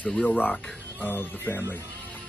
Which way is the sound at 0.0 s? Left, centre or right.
Left.